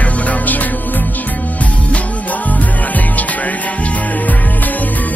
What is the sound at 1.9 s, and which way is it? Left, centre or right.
Music, left.